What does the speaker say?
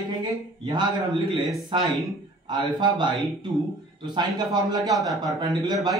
लिखेंगे, यहां अगर हम लिख लें sine alpha by 2, तो साइन का फॉर्मूला क्या होता है, परपेंडिकुलर बाई।